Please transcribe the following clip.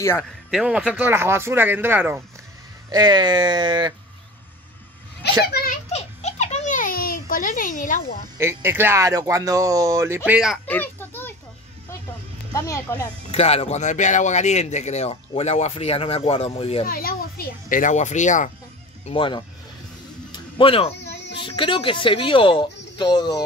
Tenemos que mostrar todas las basuras que entraron. Este cambia de color en el agua. Claro, cuando le pega. Todo esto. Cambia de color. Claro, cuando le pega el agua caliente, creo. O el agua fría, no me acuerdo muy bien. No, el agua fría. ¿El agua fría? Bueno. Bueno, creo que se vio todo.